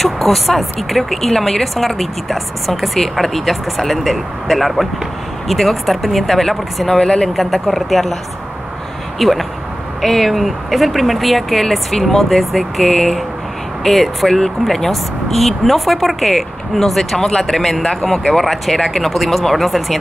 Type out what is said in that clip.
Cosas y creo que y la mayoría son ardillitas, son que sí ardillas que salen del árbol. Y tengo que estar pendiente a Bella porque si no a Bella le encanta corretearlas. Y bueno, es el primer día que les filmo desde que fue el cumpleaños. Y no fue porque nos echamos la tremenda como que borrachera que no pudimos movernos del siguiente.